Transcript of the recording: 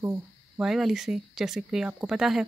को वाई वाली से, जैसे कि आपको पता है।